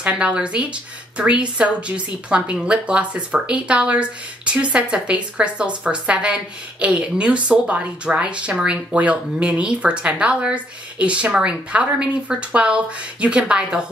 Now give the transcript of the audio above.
$10 each, 3 So Juicy Plumping Lip Glosses for $8, 2 sets of face crystals for $7, a new Solbody Dry Shimmering Oil Mini for $10, a shimmering powder mini for $12. You can buy the